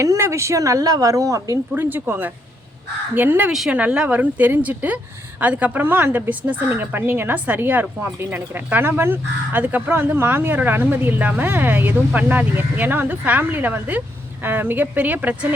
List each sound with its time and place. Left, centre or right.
0.0 s speech: right
1.7 s speech: right